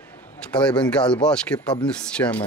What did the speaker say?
تقريبا كاع ال bâche كيبقى بنفس الثمن.